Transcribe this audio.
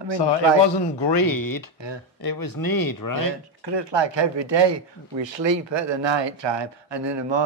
I mean, so it wasn't greed, it was need, right? Because it's like every day we sleep at the night time and in the morning.